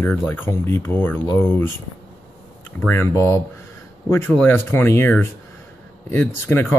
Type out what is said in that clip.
Like Home Depot or Lowe's brand bulb, which will last 20 years, it's going to cost.